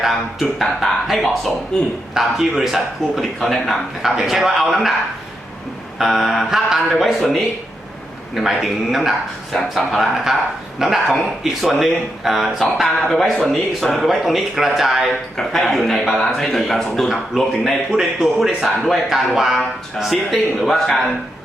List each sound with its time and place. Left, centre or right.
0.0 s speech: centre
6.0 s speech: centre